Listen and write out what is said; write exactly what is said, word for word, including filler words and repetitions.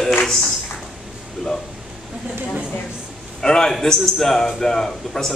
Is below. All right, this is the the, the presentation.